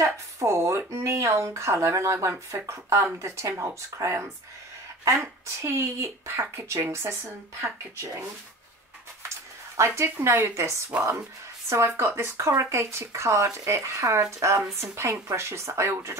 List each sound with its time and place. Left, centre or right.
0.0 s speech: right
7.6 s speech: right
9.8 s speech: right
10.0 s speech: right
10.5 s speech: right